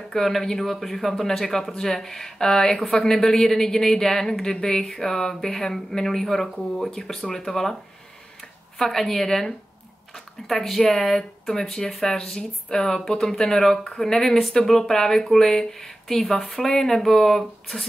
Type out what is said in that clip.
Tak nevidím důvod, proč bych vám to neřekla, protože jako fakt nebyl jeden jediný den, kdybych během minulého roku těch prsou litovala. Fakt ani jeden. Takže to mi přijde fér říct. Potom ten rok, nevím, jestli to bylo právě kvůli té wafli, nebo co si